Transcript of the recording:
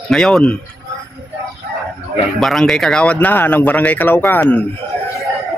Ngayon, barangay kagawad na ng Barangay Calaucan.